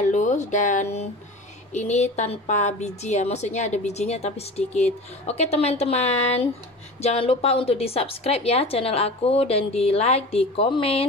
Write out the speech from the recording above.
Halus dan ini tanpa biji ya, maksudnya ada bijinya tapi sedikit. Oke teman-teman, jangan lupa untuk di subscribe ya channel aku, dan di like, di komen.